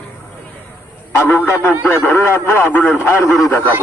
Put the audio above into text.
আগুনটা মুখ দিয়ে ধরে রাখবো, আগুনের ফায়ার করে দেখাবো।